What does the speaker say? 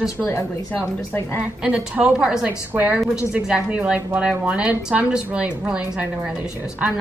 Just really ugly, so I'm just like, eh. And the toe part is like square, which is exactly like what I wanted. So I'm just really, really excited to wear these shoes. I'm